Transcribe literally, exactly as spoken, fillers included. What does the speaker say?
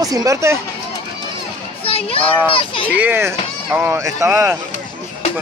Sin verte. Ah, sí, uh, estaba.